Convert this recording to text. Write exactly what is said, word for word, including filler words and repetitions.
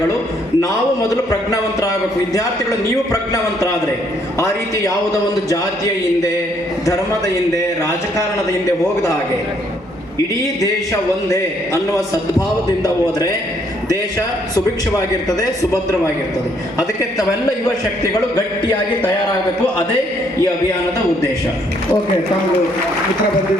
ನಾವು ಮೊದಲು ಪ್ರಜ್ಞಾವಂತರಾಗಬೇಕು. ವಿದ್ಯಾರ್ಥಿಗಳು, ನೀವು ಪ್ರಜ್ಞಾವಂತರಾದ್ರೆ ಆ ರೀತಿ ಯಾವುದೋ ಒಂದು ಜಾತಿಯ ಹಿಂದೆ, ಧರ್ಮದ ಹಿಂದೆ, ರಾಜಕಾರಣದ ಹಿಂದೆ ಹೋಗದ ಹಾಗೆ ಇಡೀ ದೇಶ ಒಂದೇ ಅನ್ನುವ ಸದ್ಭಾವದಿಂದ ಹೋದ್ರೆ ದೇಶ ಸುಭಿಕ್ಷವಾಗಿರ್ತದೆ, ಸುಭದ್ರವಾಗಿರ್ತದೆ. ಅದಕ್ಕೆ ತಾವೆಲ್ಲ ಯುವ ಶಕ್ತಿಗಳು ಗಟ್ಟಿಯಾಗಿ ತಯಾರಾಗಬೇಕು. ಅದೇ ಈ ಅಭಿಯಾನದ ಉದ್ದೇಶ. ಓಕೆ, ತಮ್ಮದು ಉತ್ತರ ಬಂದಿದೆ.